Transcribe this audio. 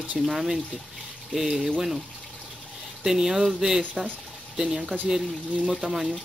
Aproximadamente. Bueno, tenía dos de estas, tenían casi el mismo tamaño.